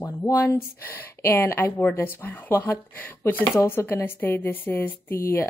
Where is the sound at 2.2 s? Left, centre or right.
Left.